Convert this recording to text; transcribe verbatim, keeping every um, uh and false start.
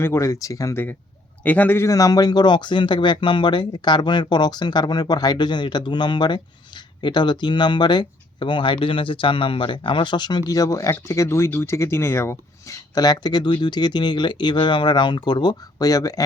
আমি করে দিচ্ছি এখান থেকে। এখান থেকে যদি নাম্বারিং করো, অক্সিজেন থাকবে এক নম্বরে, কার্বনের পর অক্সিজেন, কার্বনের পর হাইড্রোজেন, এটা দু নম্বরে, এটা হলো তিন নম্বরে এবং হাইড্রোজেন আছে চার নম্বরে। আমরা সবসময় কী যাব? এক থেকে দুই, দুই থেকে তিনে যাব। তাহলে এক থেকে দুই, দুই থেকে তিনে গেলে এইভাবে আমরা রাউন্ড করব, হয়ে যাবে।